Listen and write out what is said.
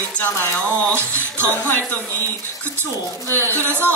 있잖아요. 덤 활동이. 그쵸? 네. 그래서.